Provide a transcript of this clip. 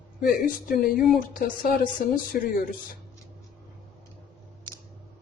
Ve üstüne yumurta sarısını sürüyoruz.